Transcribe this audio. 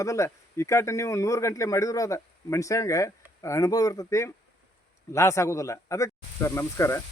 ಮೊದಲ ಇಕ್ಕಾಟ ನೀವು 100 ಗಂಟ್ಲೆ ಮಾಡಿದ್ರು ಅದು ಮನುಷ್ಯಂಗೆ ಅನುಭವ ಇರ್ತೈತಿ, ಲಾಸ್ ಆಗೋದಿಲ್ಲ. ಅದಕ್ಕೆ ಸರ್ ನಮಸ್ಕಾರ.